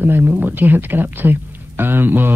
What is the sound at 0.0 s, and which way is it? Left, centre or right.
Speech, right.